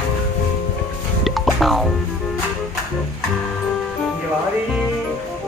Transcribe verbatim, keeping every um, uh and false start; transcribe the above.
இங்க வாடி.